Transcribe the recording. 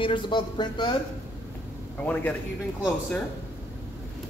Meters above the print bed. I want to get it even closer.